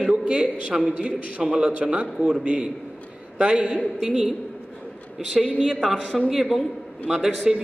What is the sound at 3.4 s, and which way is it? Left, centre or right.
Speech, right.